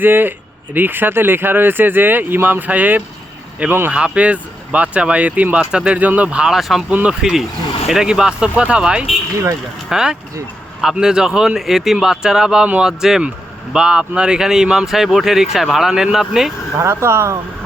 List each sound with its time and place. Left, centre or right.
0.0 s speech: right
3.9 s speech: centre
6.5 s speech: centre
16.7 s speech: right